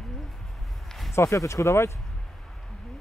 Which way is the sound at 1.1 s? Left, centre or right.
Left.